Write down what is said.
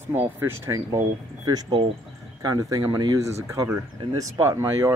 Small fish tank bowl, fish bowl kind of thing I'm going to use as a cover. In this spot in my yard.